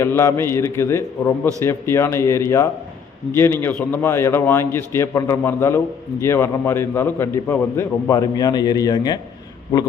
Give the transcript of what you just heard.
எல்லாமே இருக்குது. ரொம்ப சேஃப்டியான ஏரியா. இங்கேயே நீங்கள் சொந்தமாக இடம் வாங்கி ஸ்டே பண்ணுற மாதிரி இருந்தாலும், இங்கேயே வர்ற மாதிரி இருந்தாலும் கண்டிப்பாக வந்து ரொம்ப அருமையான ஏரியாங்க. உங்களுக்கு.